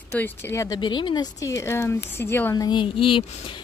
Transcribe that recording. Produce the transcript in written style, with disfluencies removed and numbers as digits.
То есть я до беременности сидела на ней и.